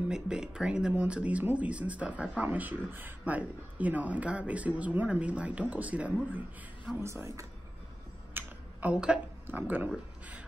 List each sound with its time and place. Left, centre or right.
0.1 s speech: centre
7.0 s a woman's voice: right
8.4 s a sound: right
8.9 s a woman's voice: centre
9.5 s speech: right